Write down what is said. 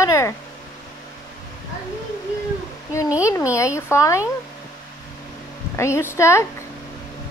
Water. I need you. You need me. Are you falling? Are you stuck?